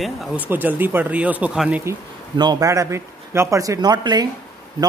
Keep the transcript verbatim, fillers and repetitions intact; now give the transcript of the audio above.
उसको जल्दी पड़ रही है उसको खाने की। No bad habit, proper sit, not playing.